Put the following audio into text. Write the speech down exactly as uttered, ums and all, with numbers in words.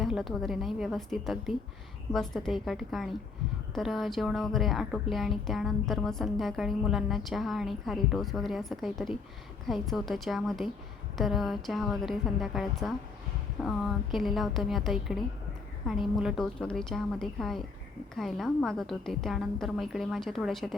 हलत वगैरे नाही, व्यवस्थित अगदी बसतं ते एका ठिकाणी. तर जेवण वगैरे आटोपले आणि त्यानंतर मग संध्याकाळी मुलांना चहा आणि खारी टोस्ट वगैरे असं काहीतरी खायचं होतं चहामध्ये. तर चहा वगैरे संध्याकाळचा केलेला होता मी आता इकडे आणि मुलं टोस्ट वगैरे चहामध्ये खाय खायला मागत होते. त्यानंतर मग इकडे माझ्या थोड्याशा त्या.